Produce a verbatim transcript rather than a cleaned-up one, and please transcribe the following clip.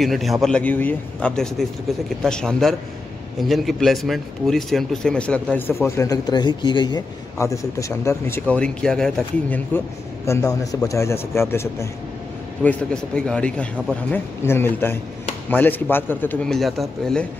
Unit यहाँ पर लगी हुई है। आप देख सकते हैं इस तरीके से कितना शानदार इंजन की प्लेसमेंट पूरी same to same ऐसा लगता है जैसे फोर सिलेंडर की तरह ही की गई है। आप देख सकते हैं शानदार नीचे कवरिंग किया गया है ताकि इंजन को गंदा होने से बचाया जा सके। आप देख सकते हैं तो इस तरीके से भाई गाड़ी का यहाँ पर हमें इंजन मिलता है। माइलेज की बात करते हैं तो हमें मिल जाता है पहले।